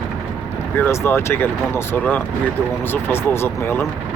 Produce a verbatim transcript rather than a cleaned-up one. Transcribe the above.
Biraz daha çekelim, ondan sonra videomuzu fazla uzatmayalım.